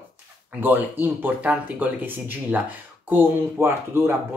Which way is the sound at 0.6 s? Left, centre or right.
Right.